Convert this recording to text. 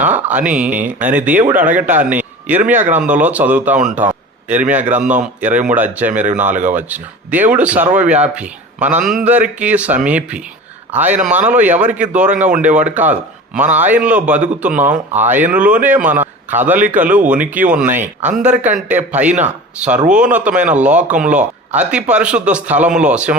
అని దేవుడు అడగటాన్ని యిర్మీయా గ్రంథంలో చదువుతూ ఉంటాం. యిర్మీయా గ్రంథం 23 అధ్యాయం 24 వచనం. దేవుడు సర్వవ్యాపి, మనందరికీ సమీపి. ఆయన మనలో ఎవరికి దూరంగా ఉండేవాడు కాదు. మన ఆయనలో బతుకుతున్నాం, ఆయనలోనే మన కదలికలు ఉనికి ఉన్నాయి. అందరికంటే పైన సర్వోన్నతమైన లోకంలో అతి పరిశుద్ధ స్థలములో.